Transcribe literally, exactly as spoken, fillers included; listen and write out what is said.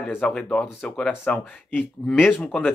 Ao redor do seu coração. E mesmo quando a